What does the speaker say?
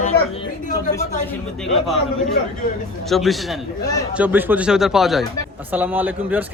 24-25-এর মধ্যে এগুলো পাওয়া যাবে। 24-25-এর ভিতর পাওয়া যায়। আসসালামু আলাইকুম ভিউয়ার্স।